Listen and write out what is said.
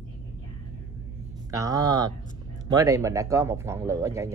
Đó, mới đây mình đã có một ngọn lửa nhỏ.